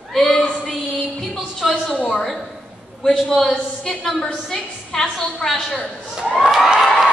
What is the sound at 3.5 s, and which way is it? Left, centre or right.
A woman's voice, centre.